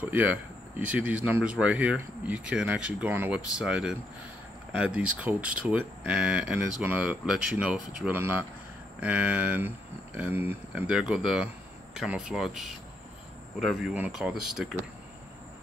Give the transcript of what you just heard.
But yeah, you see these numbers right here? You can actually go on the website and add these codes to it, and it's gonna let you know if it's real or not. And there go the camouflage, whatever you want to call the sticker.